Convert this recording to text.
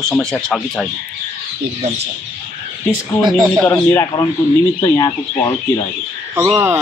समस्या छ कि छैन? एकदम छ। त्यसको न्यूनीकरण निराकरणको निमित्त यहाँको पहल के रहेको छ? अब।